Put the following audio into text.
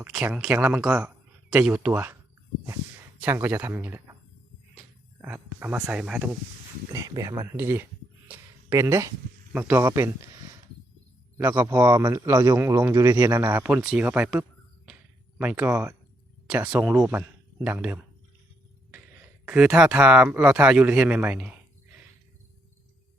แข็งแข็งแล้วมันก็จะอยู่ตัว เนี่ยช่างก็จะทำอย่างนี้แหละ เอามาใส่ไม้ตรง นี่แบบมันดีๆ เป็นเด้บางตัวก็เป็น แล้วก็พอมันเราลงยูรีเทนหนาๆพ่นสีเข้าไปปุ๊บ มันก็ จะทรงรูปมันดังเดิม คือถ้าทาเราทายูรีเทนใหม่ๆนี่